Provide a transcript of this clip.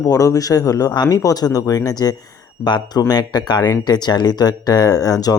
বড় বিষয় হলো আমি পছন্দ করি না যে বাথরুমে একটা কারেন্টে চালিত একটা।